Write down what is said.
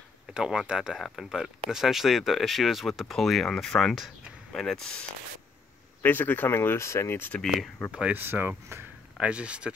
I don't want that to happen, but essentially the issue is with the pulley on the front, and it's basically coming loose and needs to be replaced. So I just